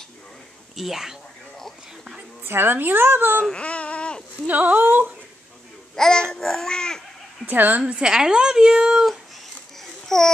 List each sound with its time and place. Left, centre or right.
0.7 s a woman's voice: centre
2.4 s a woman's voice: right
3.6 s baby cry: left
4.5 s speech: right
5.9 s babbling: centre
7.4 s speech: right
7.8 s a woman's voice: centre
10.0 s speech: centre